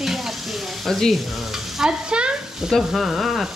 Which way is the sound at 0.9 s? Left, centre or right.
Centre.